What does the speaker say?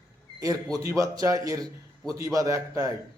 এর প্রতিবাদ চাই, এর প্রতিবাদ একটাই।